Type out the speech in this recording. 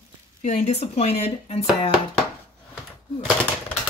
Feeling disappointed and sad. Ooh.